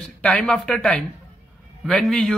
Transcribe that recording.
Time after time, when we